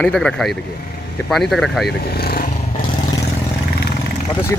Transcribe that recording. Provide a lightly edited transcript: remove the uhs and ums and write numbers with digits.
पानी तक रखा है, ये देखिए, ये पानी तक रखा है, ये देखिए, मतलब सीधा।